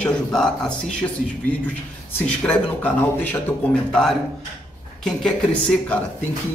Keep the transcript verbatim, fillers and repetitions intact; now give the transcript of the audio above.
Te ajudar, assiste esses vídeos, se inscreve no canal, deixa teu comentário. Quem quer crescer, cara, tem que